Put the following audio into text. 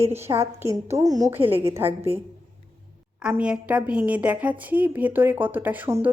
এর স্বাদ কিন্তু মুখে লেগে থাকবে। আমি একটা ভেঙে দেখাচ্ছি ভেতরে কতটা সুন্দর।